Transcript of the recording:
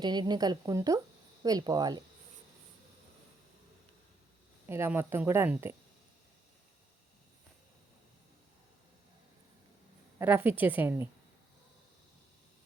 రెండింటిని కలుపుకుంటూ వెళ్ళిపోవాలి. ఇలా మొత్తం కూడా అంతే. రఫ్ ఇచ్చేసేయండి.